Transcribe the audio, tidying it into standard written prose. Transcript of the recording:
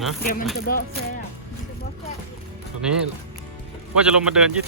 เดี๋ยวมันจะเบาะแซ่บ ตอนนี้ว่าจะลงมาเดินยืด